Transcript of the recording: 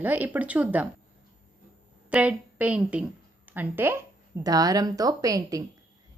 ఇప్పుడు చూద్దాం. Thread painting అంటే దారంతో పెయింటింగ్.